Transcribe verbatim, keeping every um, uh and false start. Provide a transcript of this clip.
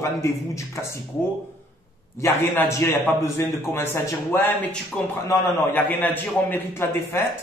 Rendez-vous du Classico. Il n'y a rien à dire, il n'y a pas besoin de commencer à dire ouais, mais tu comprends. Non, non, non, il n'y a rien à dire, on mérite la défaite.